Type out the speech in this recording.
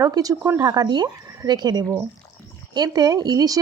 আরও কিছুক্ষণ ঢাকা দিয়ে রেখে দেব। এতে ইলিশের।